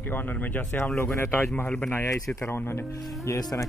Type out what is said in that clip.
के ऑनर में, जैसे हम लोगों ने ताजमहल बनाया इसी तरह उन्होंने ये इस तरह।